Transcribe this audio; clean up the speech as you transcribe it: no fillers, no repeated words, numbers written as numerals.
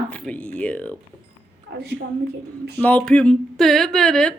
Yapayım? Alışkanlık edinmiş. Ne yapayım?